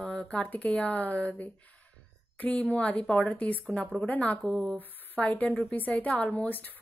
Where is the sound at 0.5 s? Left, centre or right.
Left.